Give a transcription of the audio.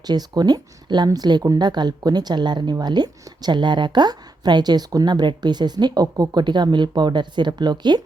చేసుకొని లమ్స్ లేకుండా కలుపుకొని చల్లారనివ్వాలి. చల్లారాక ఫ్రై చేసుకున్న బ్రెడ్ పీసెస్ని ఒక్కొక్కటిగా మిల్క్ పౌడర్ సిరప్లోకి.